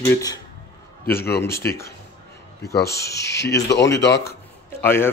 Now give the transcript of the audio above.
With this girl Mystiq, because she is the only dog I have.